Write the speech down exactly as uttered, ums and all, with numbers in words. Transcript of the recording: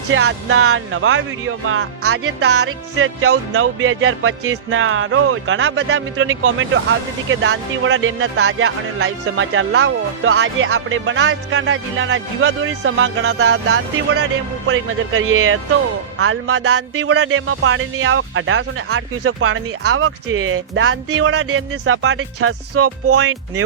છે આજના નવા વિડીયોમાં. આજે તારીખ છે ચૌદ નવ બે હજાર પચીસ ના રોજ. ઘણા બધા મિત્રોની કોમેન્ટો આવતી હતી કે દાંતીવાડા ડેમના તાજા અને લાઈવ સમાચાર લાવો, તો આજે આપણે બનાસકાંઠા જિલ્લાના જીવાદોરી સમાન ગણાતા દાંતીવાડા ડેમ ઉપર એક નજર કરીએ તો હાલમાં દાંતીવાડા ડેમમાં પાણીની આવક અઢારસો ને આઠ ક્યુસેક પાણીની આવક છે. દાંતીવાડા ડેમની સપાટી છસો પોઈન્ટ.